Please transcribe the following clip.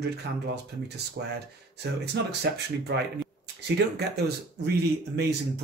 candles per meter squared. So it's not exceptionally bright. And so you don't get those really amazing